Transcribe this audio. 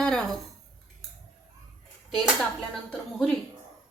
आहोत. तेल तापल्यानंतर मोहरी.